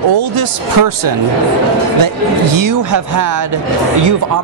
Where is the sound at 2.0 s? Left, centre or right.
Right.